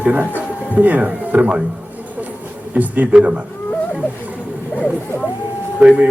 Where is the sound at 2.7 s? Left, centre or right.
Right.